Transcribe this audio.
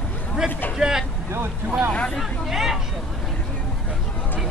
Rip it, Jack. Dylan, 2 out.